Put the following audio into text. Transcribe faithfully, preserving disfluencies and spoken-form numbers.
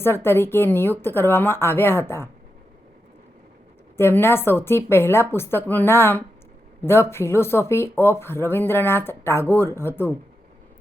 તરીકે નિયુક્ત કરવામાં આવ્યા હતા. તેમના સૌથી પહેલા પુસ્તકનું નામ The Philosophy of Rabindranath Tagore હતું.